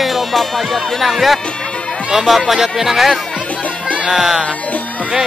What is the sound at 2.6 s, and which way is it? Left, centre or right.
Speech, centre.